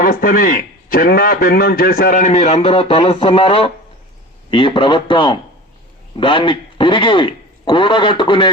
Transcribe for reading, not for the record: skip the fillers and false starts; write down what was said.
వ్యవస్థని చిన్న భిన్నం చేశారని మీరందరూ తలుస్తున్నారు. ఈ ప్రభుత్వం దాన్ని తిరిగి కూడగట్టుకునే.